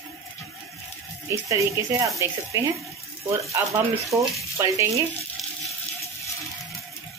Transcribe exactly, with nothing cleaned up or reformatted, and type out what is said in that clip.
इस तरीके से आप देख सकते हैं। और अब हम इसको पलटेंगे।